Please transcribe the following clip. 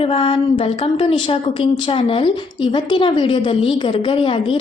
Everyone, welcome to Nisha cooking channel. ಇವತ್ತಿನ ವಿಡಿಯೋದಲ್ಲಿ ಗರ್ಗರಿಯಾಗಿ.